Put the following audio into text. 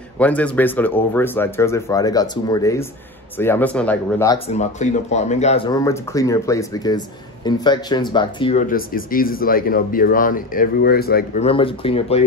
Wednesday's basically over. It's like Thursday, Friday. I got 2 more days. So yeah, I'm just gonna like relax in my clean apartment, guys. Remember to clean your place because infections, bacteria, just it's easy to like, you know, be around everywhere. It's like, remember to clean your place.